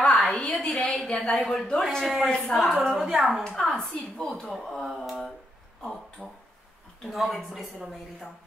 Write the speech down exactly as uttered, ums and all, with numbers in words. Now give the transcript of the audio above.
Vai, io direi di andare col dolce e poi il salato. Il voto lo diamo? Ah sì, il voto uh, otto. nove pure se lo merita.